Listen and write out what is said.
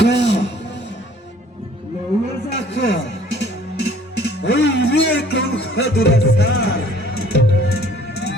Lowé jako. Oi, rie Kongso Durachar.